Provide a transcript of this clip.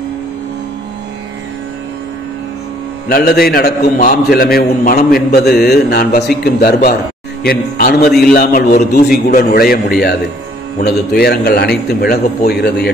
நல்லதே நடக்கும். ஆம் செல்லமே, உன் மனம் என்பது நான் வசிக்கும் தர்பார். என் அனுமதி இல்லாமல் ஒரு தூசி கூட நுழைய முடியாது. உனது துயரங்கள் அனைத்தும் விலகப் போகிறது.